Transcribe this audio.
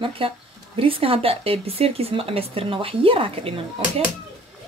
Marka bariiskan hadda biseelkiisa ma dhamaystirna, wax yaraa ka dhiman, okay.